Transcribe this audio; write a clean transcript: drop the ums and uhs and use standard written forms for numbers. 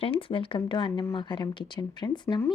Friends, welcome to Annam Aakaram kitchen. Friends, நம்ம